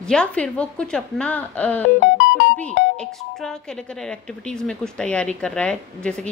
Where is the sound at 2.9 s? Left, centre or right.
Centre.